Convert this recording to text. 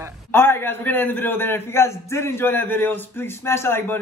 All right, guys, we're gonna end the video there. If you guys did enjoy that video, please smash that like button.